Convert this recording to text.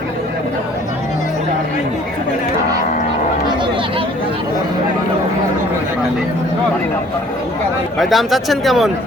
ভাই দাম চাচ্ছেন কেমন?